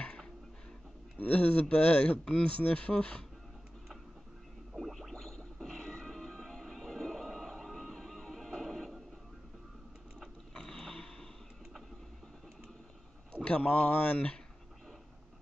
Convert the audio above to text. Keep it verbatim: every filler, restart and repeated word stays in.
This is a bag. Come on.